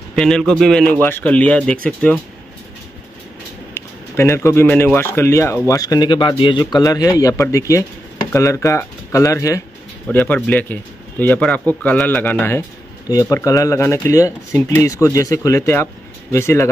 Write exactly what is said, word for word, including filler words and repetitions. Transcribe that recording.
Panel को भी मैंने वॉश कर लिया है, देख सकते हो पैनल को भी मैंने वॉश कर लिया। वॉश करने के बाद ये जो कलर है यहाँ पर देखिए, कलर का कलर है और यहाँ पर ब्लैक है। तो यहाँ पर आपको कलर लगाना है। तो यहाँ पर कलर लगाने के लिए सिंपली इसको जैसे खोले थे आप वैसे लगा।